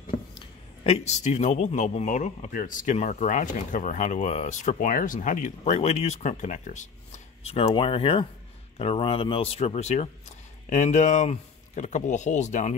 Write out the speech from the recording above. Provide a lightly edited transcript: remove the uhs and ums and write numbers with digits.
Hey, Steve Noble, Noble Moto, up here at Skidmark Garage. Going to cover how to strip wires and how to use the right way to use crimp connectors. So got our wire here, got our run-of-the-mill strippers here, and got a couple of holes down here.